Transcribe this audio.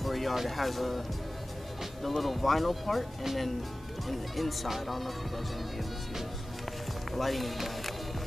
For a yard, it has the little vinyl part, and then in the inside, I don't know if you guys are going to be able to see this. The lighting is bad.